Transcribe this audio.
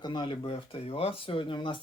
Каналі BFT.ua. Сьогодні у нас